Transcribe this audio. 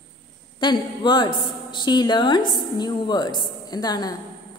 Then words. She learns new words. എന്താണ്?